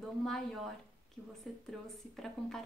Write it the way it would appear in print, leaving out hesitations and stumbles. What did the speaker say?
Dom maior que você trouxe para compartilhar.